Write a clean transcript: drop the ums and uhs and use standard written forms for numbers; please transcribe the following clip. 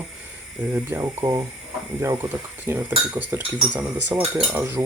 Białko tak tniemy w takie kosteczki, wrzucamy do sałaty, a